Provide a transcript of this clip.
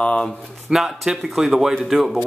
Not typically the way to do it, but